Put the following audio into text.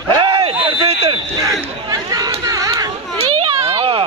Hey, arbiter! Ja!